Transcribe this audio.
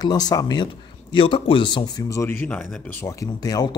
Lançamento. E outra coisa, são filmes originais, né, pessoal? Aqui não tem.